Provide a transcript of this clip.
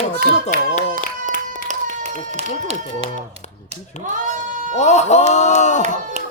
지렸다. 와, 개깔끔했다. 와, 와.